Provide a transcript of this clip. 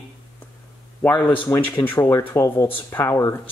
Wireless winch controller, 12 volts power